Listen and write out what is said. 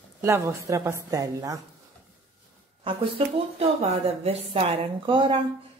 la vostra pastella. A questo punto vado a versare ancora